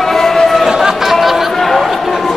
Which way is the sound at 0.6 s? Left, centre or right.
Centre.